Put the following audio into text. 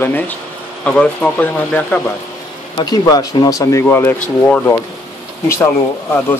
Agora ficou uma coisa mais bem acabada. Aqui embaixo o nosso amigo Alex Wardog instalou a